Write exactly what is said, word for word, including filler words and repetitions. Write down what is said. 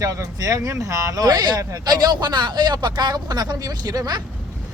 เจ้าต้องเสียเงินหาร้อย เฮ้ย ได้ถ้า ไอ้เดี๋ยวหัวหน้าเอ้ยเอาปากกากับหัวหน้าทั้งดีมาขีดด้วยมะ